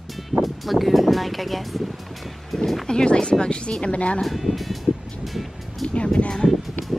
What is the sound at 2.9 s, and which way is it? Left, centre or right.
Speech, left.